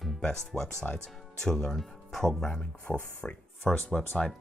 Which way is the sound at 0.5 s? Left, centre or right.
Centre.